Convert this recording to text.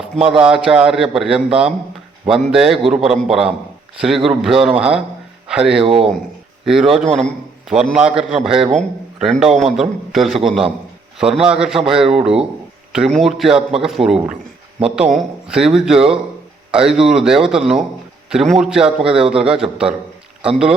అస్మదాచార్య పర్యంతాం వందే గురు పరంపరాం. శ్రీ గురుభ్యో నమః. హరి ఓం. ఈరోజు మనం స్వర్ణాకర్షణ భైరవం రెండవ మంత్రం తెలుసుకుందాం. స్వర్ణాకర్షణ భైరవుడు త్రిమూర్త్యాత్మక స్వరూపుడు. మొత్తం శ్రీ విద్యలో ఐదుగురు దేవతలను త్రిమూర్త్యాత్మక దేవతలుగా చెప్తారు. అందులో